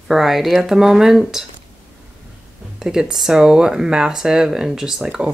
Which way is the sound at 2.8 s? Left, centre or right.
Centre.